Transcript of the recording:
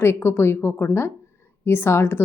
ఎక్కువ పోయకోకుండా ఈ సాల్ట్తో.